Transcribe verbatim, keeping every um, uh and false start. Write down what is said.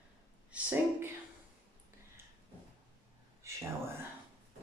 Sink, shower.